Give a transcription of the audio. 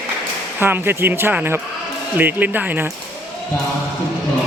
ห้ามแค่ทีมชาตินะครับลีกเล่นได้นะ